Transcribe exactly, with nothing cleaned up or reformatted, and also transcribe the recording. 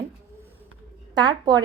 তারপরে।